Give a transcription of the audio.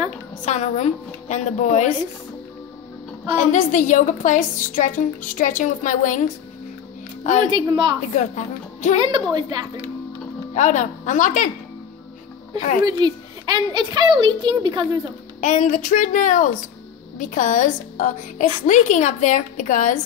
Sauna room, and the boys. And this is the yoga place, stretching with my wings. I'm gonna take them off. The girls' bathroom. And the boys' bathroom. Oh no, I'm locked in. All right. Jeez. And it's kind of leaking because there's a... And the treadmills, because it's leaking up there because...